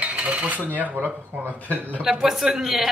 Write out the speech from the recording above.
La poissonnière, voilà pourquoi on l'appelle la poissonnière.